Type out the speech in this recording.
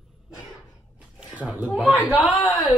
Oh my god.